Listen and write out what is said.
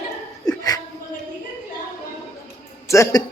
चल.